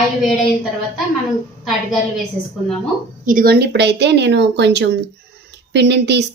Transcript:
Oil వేడైన తర్వాత మనం తాటిగారెలు వేసేసుకుందాము. ఇదిగోండి, ఇప్పుడైతే నేను కొంచెం పిండిని.